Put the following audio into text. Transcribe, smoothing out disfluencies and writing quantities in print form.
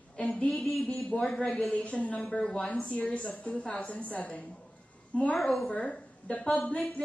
And DDB Board Regulation Number 1, Series of 2007. Moreover, the Public